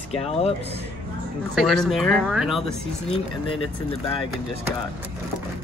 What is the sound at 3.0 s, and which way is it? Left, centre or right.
Speech, centre.